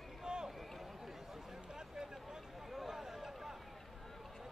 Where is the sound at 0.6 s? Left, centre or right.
Centre.